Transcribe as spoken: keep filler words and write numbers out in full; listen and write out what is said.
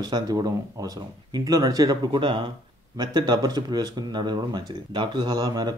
విశ్రాంతి ఇవ్వడం అవసరం. ఇంట్లో నడిచేటప్పుడు కూడా మెత్తటి రబ్బర్ చెప్పులు వేసుకుని నడవడం మంచిది. డాక్టర్ సలహా మేరకు.